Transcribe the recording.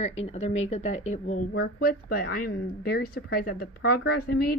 And other makeup that it will work with, but I am very surprised at the progress I made.